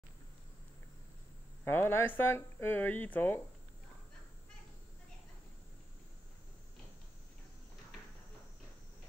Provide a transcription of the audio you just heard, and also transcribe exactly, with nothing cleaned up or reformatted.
好，来，三二一，走。